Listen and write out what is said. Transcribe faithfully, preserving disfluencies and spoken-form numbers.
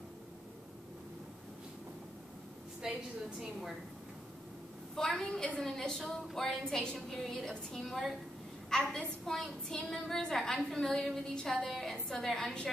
Stages of teamwork. Forming is an initial orientation period of teamwork. At this point, team members are unfamiliar with each other, and so they're unsure.